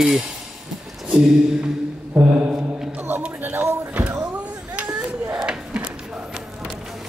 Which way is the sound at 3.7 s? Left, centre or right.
Right.